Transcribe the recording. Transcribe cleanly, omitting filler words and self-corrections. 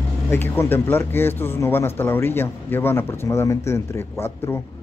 Hay que contemplar que estos no van hasta la orilla, llevan aproximadamente entre 4